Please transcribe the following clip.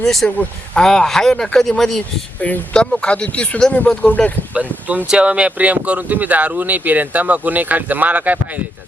व्यसन आहे ना, कधी मधी तंबाखू खातो, ती सुद्धा मी बंद करून टाक. पण तुमच्यावर मी प्रेम करून तुम्ही दारू नाही पिले आणि तंबाखू नाही खाली तर मला काय फायदा आहे त्याचा?